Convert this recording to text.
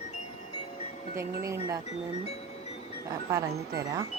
അതെങ്ങനെ ഉണ്ടാക്കുന്നതെന്ന് പറഞ്ഞു തരാം.